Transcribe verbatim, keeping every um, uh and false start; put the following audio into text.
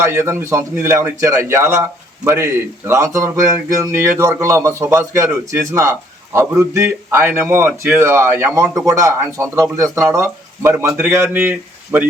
ఏదైనా మీ సొంత నిధులు ఏమైనా ఇచ్చారా? ఇవాళ మరి రామచంద్రపురం నియోజకవర్గంలో మరి సుభాష్ గారు చేసిన అభివృద్ధి, ఆయనేమో చే అమౌంట్ కూడా ఆయన సొంత డబ్బులు తెస్తున్నాడు. మరి మంత్రి గారిని మరి.